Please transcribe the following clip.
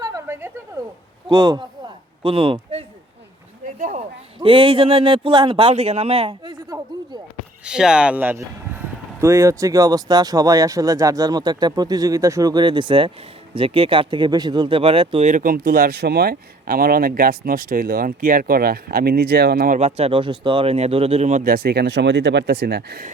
কো কোনো এই জন্য পোলাহান বাল দিকে নামে শালার। তো এই হচ্ছে কি অবস্থা, সবাই আসলে যার যার মতো একটা প্রতিযোগিতা শুরু করে দিছে যে কে কার থেকে বেশি তুলতে পারে। তো এরকম তোলার সময় আমার অনেক গাছ নষ্ট হইলো, এখন কি আর করা, আমি নিজে এখন আমার বাচ্চাটা অসুস্থ, ওরে নিয়ে দৌড়াদৌড়ির মধ্যে আছি, এখানে সময় দিতে পারতাছি না।